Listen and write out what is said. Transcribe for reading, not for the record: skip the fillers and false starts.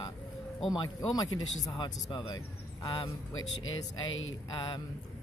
All my conditions are hard to spell though, which is a